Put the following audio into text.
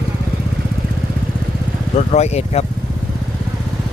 รถ101ครับ